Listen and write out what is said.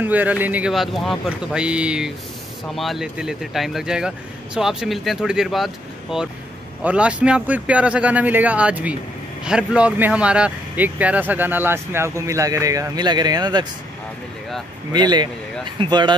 वगैरह लेने के बाद वहाँ पर तो भाई सामान लेते लेते टाइम लग जाएगा। सो आपसे मिलते हैं थोड़ी देर बाद। और लास्ट में आपको एक प्यारा सा गाना मिलेगा। आज भी हर ब्लॉग में हमारा एक प्यारा सा गाना लास्ट में आपको मिला करेगा, मिला करेगा ना दक्ष? हाँ मिलेगा, मिलेगा। बड़ा।